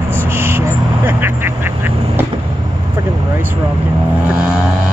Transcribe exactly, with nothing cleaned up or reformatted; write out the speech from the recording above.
Piece of shit. Freaking rice rocket.